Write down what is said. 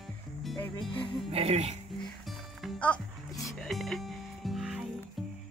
Maybe. Maybe. Oh. Hi.